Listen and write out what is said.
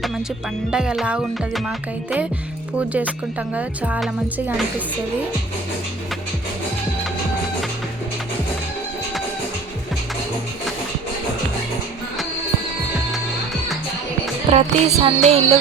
మంచి పండగలా ఉంటుంది మాకైతే. పూజ చేసుకుంటాం కదా, చాలా మంచిగా అనిపిస్తుంది. ప్రతి సండే ఇల్లు.